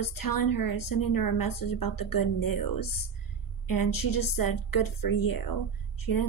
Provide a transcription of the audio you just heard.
Was telling her, sending her a message about the good news, and she just said, "Good for you." She didn't.